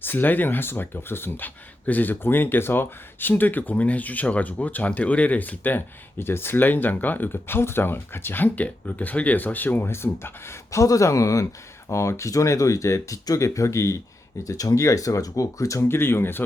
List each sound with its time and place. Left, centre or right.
0.0 s speech: left
14.4 s speech: left
15.9 s speech: left